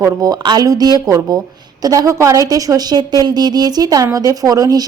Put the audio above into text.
করব, আলু দিয়ে করব। তো দেখো কড়াইতে সর্ষের তেল দিয়ে দিয়েছি, তার মধ্যে ফোড়ন হিসেবে।